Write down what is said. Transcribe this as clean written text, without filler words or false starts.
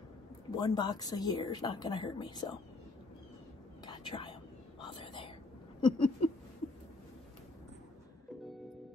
One box a year is not gonna hurt me, so gotta try them while they're there.